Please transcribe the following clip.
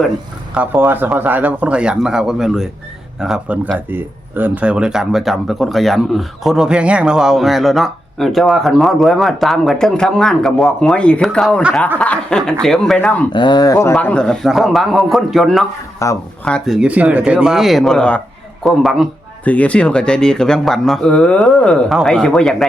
อิ้น ครับ เพราะว่าพ่อสายแล้วเป็นคนขยันนะครับ ก็แม่หลุยนะครับ เพิ่นก็สิเอิ้นใช้บริการประจำ เป็นคนขยัน คนบ่แพงแฮงนะ เอาง่ายเลยเนาะ เออ แต่ว่าคันหมอรวยมาตามก็จังทำงานก็บอกหวยอีกคือเก่านะ เติมไปนำ เออ ความหวัง ใช่ครับ ความหวังของคนจนเนาะ ครับ ค่าถือเอฟซี เพิ่นก็ใจดี ถือว่า เห็นบ่ล่ะวะ ความหวัง ถือเอฟซีเพิ่นก็ใจดีก็แบ่งปันเนาะ เออ ไผสิบ่อยากได